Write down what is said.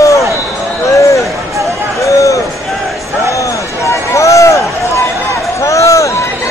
3, 2, 1, turn! Turn!